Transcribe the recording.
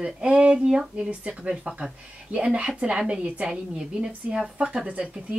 آلية للاستقبال فقط، لأن حتى العملية التعليمية بنفسها فقدت الكثير.